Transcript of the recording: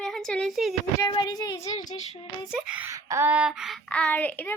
এখন চলে এসেছি এই দিদিটার বাড়িতে, এই যে শুয়ে রয়েছে। আর এটা।